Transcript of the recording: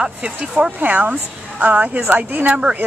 54 pounds. His ID number